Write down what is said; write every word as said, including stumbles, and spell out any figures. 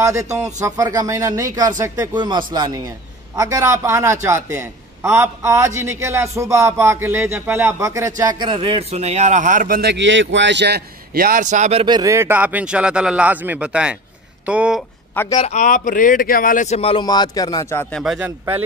देता हूँ, सफ़र का महीना नहीं कर सकते, कोई मसला नहीं है। अगर आप आना चाहते हैं, आप आज ही निकले, सुबह आप आके ले जाएं। पहले आप बकरे चेक करें, रेट सुने। यार हर बंदे की यही ख्वाहिश है यार साबिर भाई रेट आप इंशाअल्लाह ताला लाजमी बताएं। तो अगर आप रेट के हवाले से मालूमात करना चाहते हैं भाईजान, पहले।